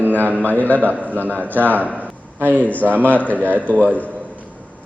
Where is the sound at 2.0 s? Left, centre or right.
Right.